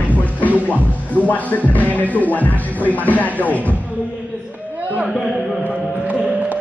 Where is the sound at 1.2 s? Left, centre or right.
Left.